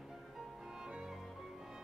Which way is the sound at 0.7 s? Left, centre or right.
Centre.